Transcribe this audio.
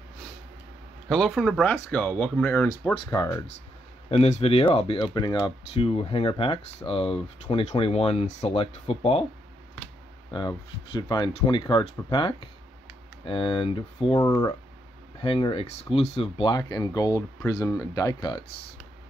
Hello from Nebraska. Welcome to Aaron Sports Cards. In this video, I'll be opening up two hanger packs of 2021 Select Football. Should find 20 cards per pack and 4 hanger exclusive black and gold prism die cuts.